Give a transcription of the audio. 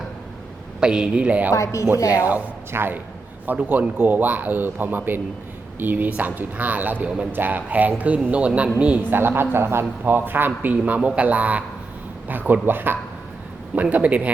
ปีที่แล้ว ปลายปีที่ หมดแล้วใช่ เพราะทุกคนกลัวว่าเออพอมาเป็น EV 3.5 แล้วเดี๋ยวมันจะแพงขึ้นโน่นนั่นนี่สารพัดสารพันพอข้ามปีมามกรา ปรากฏว่า มันก็ไม่ได้แพง